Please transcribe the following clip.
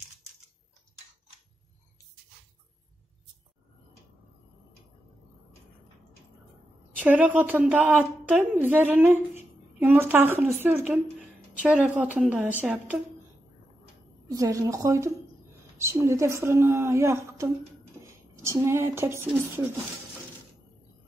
Çörek otunu da attım. Üzerine yumurta akını sürdüm. Çörek otunu da şey yaptım. Üzerine koydum. Şimdi de fırını yaktım. İçine tepsimi sürdüm.